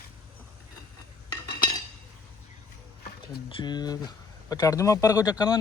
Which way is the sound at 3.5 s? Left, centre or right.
Centre.